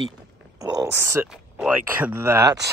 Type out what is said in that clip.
Will sit like that.